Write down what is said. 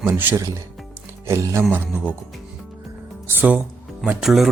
മനുഷ്യരല്ലേ, എല്ലാം മറന്നുപോകും. സോ മറ്റുള്ളവരുടെ.